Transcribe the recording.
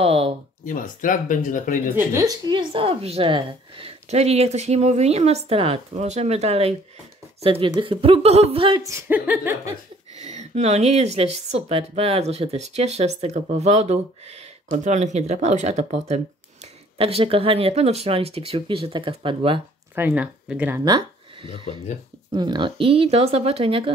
Nie ma strat, będzie na kolejny odcinek. Dwie dyszki jest dobrze. Czyli jak to się mówi, nie ma strat. Możemy dalej za dwie dychy próbować. Drapać. No nie jest źle, super. Bardzo się też cieszę z tego powodu. Kontrolnych nie drapałeś, a to potem. Także kochani, na pewno trzymaliście kciuki, że taka wpadła fajna wygrana. Dokładnie. No i do zobaczenia.